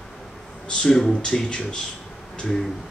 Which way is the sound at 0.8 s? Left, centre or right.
Centre.